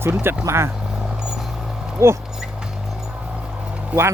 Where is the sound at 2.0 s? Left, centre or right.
Right.